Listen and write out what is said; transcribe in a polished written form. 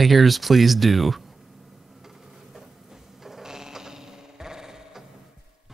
Here's Please Do.